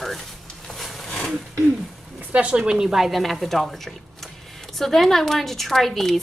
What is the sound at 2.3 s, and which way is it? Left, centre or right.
Speech, right.